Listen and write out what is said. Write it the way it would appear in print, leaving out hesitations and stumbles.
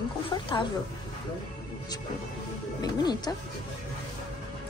Confortável. Tipo, bem bonita.